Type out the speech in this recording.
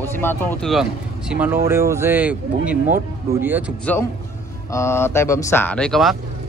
Shimano thường, Shimano DOG 4001, đùi đĩa trục rỗng, tay bấm xả đây các bác.